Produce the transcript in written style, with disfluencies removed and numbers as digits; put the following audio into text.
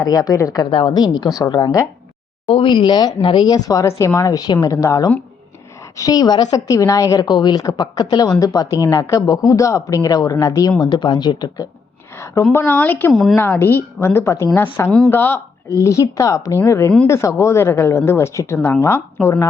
நிறையா பேர் இருக்கிறதா வந்து இன்றைக்கும் சொல்கிறாங்க. கோவிலில் நிறைய சுவாரஸ்யமான விஷயம் இருந்தாலும் ஸ்ரீ வரசக்தி விநாயகர் கோவிலுக்கு பக்கத்தில் வந்து பார்த்திங்கனாக்கா பகுதா அப்படிங்கிற ஒரு நதியும் வந்து பாஞ்சிட்ருக்கு. ரொம்ப நாளைக்கு முன்னாடி வந்து பார்த்திங்கன்னா சங்கா லிகிதா அப்படின்னு ரெண்டு சகோதரர்கள் வந்து வசிச்சுட்டு இருந்தாங்களாம். ஒரு நாள்.